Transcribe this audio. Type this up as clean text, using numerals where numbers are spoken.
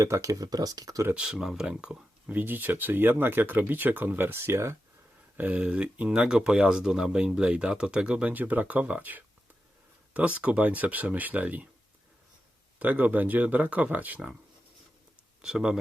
Takie wypraski, które trzymam w ręku. Widzicie, czyli jednak jak robicie konwersję innego pojazdu na Baneblade'a, to tego będzie brakować. To skubańce przemyśleli. Tego będzie brakować nam. Trzeba